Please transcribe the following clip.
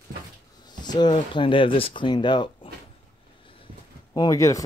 So I plan to have this cleaned out when we get a